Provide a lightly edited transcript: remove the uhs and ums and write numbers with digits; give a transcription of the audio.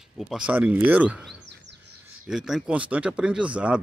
O passarinheiro, ele está em constante aprendizado.